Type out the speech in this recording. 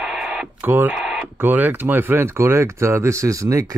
Correct, my friend, correct. This is Nick.